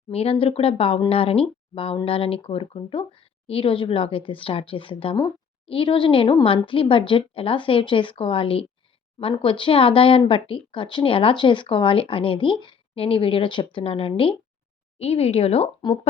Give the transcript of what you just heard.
మీరందరూ కూడా బాగున్నారని, బాగుండాలని కోరుకుంటూ ఈరోజు వ్లాగ్ అయితే స్టార్ట్ చేసేద్దాము. ఈరోజు నేను మంత్లీ బడ్జెట్ ఎలా సేవ్ చేసుకోవాలి, మనకు వచ్చే ఆదాయాన్ని బట్టి ఖర్చుని ఎలా చేసుకోవాలి అనేది నేను ఈ వీడియోలో చెప్తున్నానండి. ఈ వీడియోలో 30